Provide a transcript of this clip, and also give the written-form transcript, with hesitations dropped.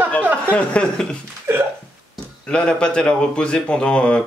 Là, la pâte, elle a reposé pendant